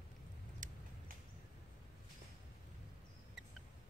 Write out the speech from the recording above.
(no speech)